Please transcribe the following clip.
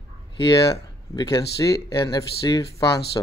Here we can see NFC function.